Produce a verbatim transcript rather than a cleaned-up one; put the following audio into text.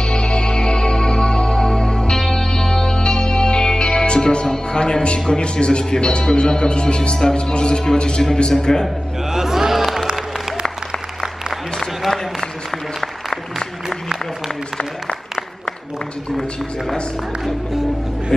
Przepraszam, Hania musi koniecznie zaśpiewać. Koleżanka przyszła się wstawić. Może zaśpiewać jeszcze jedną piosenkę? Jeszcze Hania musi zaśpiewać. Poprosimy drugi mikrofon jeszcze, bo będzie duecik zaraz.